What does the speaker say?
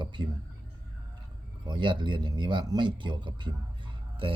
กับพิมพ์ ขออนุญาตเรียนอย่างนี้ว่าไม่เกี่ยวกับพิมพ์ แต่